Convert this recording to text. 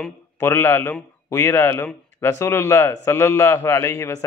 பொருளாலும் உயிராலும் ரசூலுல்லாஹ் ஸல்லல்லாஹு அலைஹி.